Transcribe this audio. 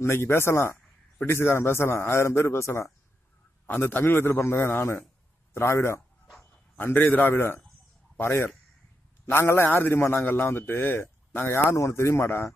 இன்னைக்கு பேசலாம், பிரிட்டிஷ்காரன் பேசலாம், 1000 பேர் பேசலாம். அந்த தமிழகத்தில் பிறந்தவன் நான், திராவிடம், அன்றைய திராவிடம், பறையர். நாங்கெல்லாம் யார் தெரியுமா? நாங்கெல்லாம் வந்துட்டு நாங்கள் யாருன்னு உனக்கு தெரியுமாடா?